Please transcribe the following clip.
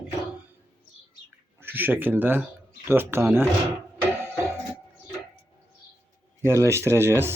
Şu şekilde 4 tane yerleştireceğiz.